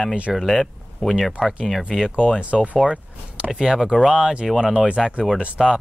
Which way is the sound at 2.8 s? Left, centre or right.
Centre.